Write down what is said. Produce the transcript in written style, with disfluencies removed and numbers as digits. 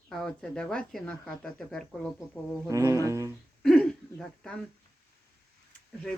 А оце де Васіна хата тепер коло Попового дома, так там жив.